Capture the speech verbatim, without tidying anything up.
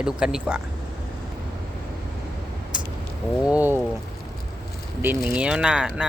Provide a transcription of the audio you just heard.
ดูกันดีกว่า โอ้ ดินอย่างเงี้ยน่าน่า